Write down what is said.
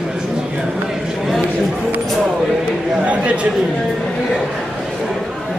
Ma che c'è?